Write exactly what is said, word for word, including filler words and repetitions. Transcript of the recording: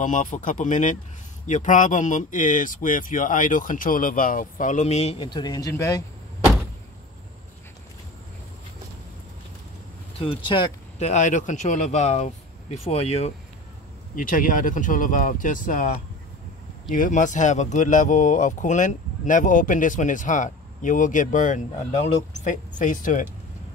Warm up for a couple minutes. Your problem is with your idle controller valve. Follow me into the engine bay. To check the idle controller valve, before you you check your idle controller valve, just uh, you must have a good level of coolant. Never open this when it's hot. You will get burned. And don't look fa face to it.